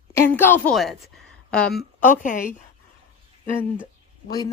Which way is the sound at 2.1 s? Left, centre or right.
Left.